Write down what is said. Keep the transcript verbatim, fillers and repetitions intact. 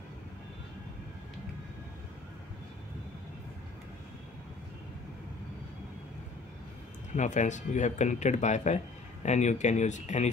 Now friends, you have connected Wi-Fi and you can use any.